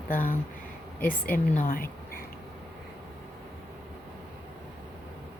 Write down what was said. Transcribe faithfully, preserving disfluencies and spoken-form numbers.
Papuntang S M North.